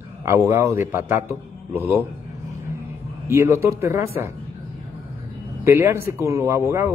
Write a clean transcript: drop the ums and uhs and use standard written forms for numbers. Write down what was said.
Abogados de Patato, los dos. Y el doctor Terraza, pelearse con los abogados.